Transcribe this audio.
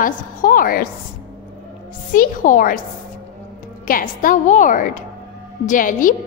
Horse, seahorse. Guess the word. Jelly.